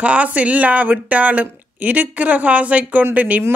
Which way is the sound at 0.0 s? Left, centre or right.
Right.